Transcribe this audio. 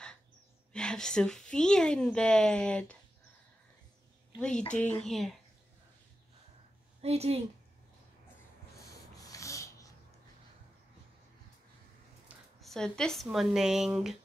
We have Sophia in bed. What are you doing here? What are you doing? So this morning,